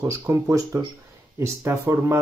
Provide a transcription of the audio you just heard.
Compuestos está formado.